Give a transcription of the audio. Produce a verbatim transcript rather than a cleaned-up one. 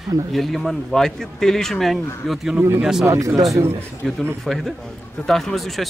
ییٚلہِ یِمن واتہِ تیٚلی چھُ میانہِ یوٚت یِنُک یا سانہِ کٲنٛسہِ ہُنٛد یوٚت یِنُک فٲیدٕ۔ تہٕ تَتھ منٛز تہِ چھُ اَسہِ۔